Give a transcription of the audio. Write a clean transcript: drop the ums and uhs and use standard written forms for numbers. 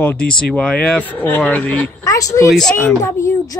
DCYF or the police. Actually, It's A&W.